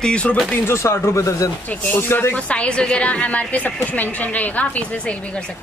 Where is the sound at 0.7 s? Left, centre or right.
Left.